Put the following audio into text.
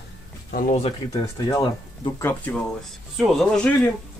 Оно закрытое стояло, докаптивалось. Все, заложили.